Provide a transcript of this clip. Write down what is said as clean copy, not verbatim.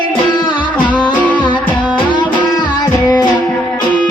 હાથ મારે.